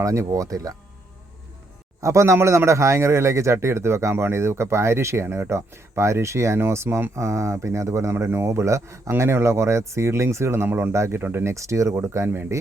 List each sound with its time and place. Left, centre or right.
0.0 s speech: right
2.0 s speech: right
8.1 s speech: right
11.5 s speech: right